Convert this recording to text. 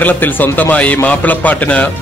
കേരളത്തിൽ സ്വന്തമായി മാപ്പിളപ്പാട്ടിന്.